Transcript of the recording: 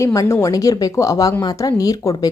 ಮಣ್ಣು ಒಣಗಿರಬೇಕು, ಅವಾಗ ಮಾತ್ರ ನೀರು ಕೊಡಬೇಕು.